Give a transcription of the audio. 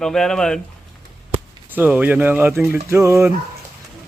Mamaya naman. So, yan na ang ating lechon.